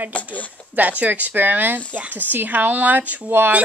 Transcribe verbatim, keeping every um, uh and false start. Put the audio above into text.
To do. That's your experiment? Yeah. To see how much water.